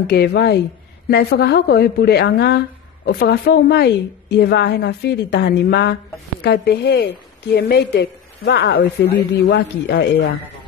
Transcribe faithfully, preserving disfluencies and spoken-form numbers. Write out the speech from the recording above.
Ke vai, na e whakahoko he pure anga o whakawhau mai i he wāhenga whiri tahanima, kai pehe ki he meitek waa o e whiriri waki a ea.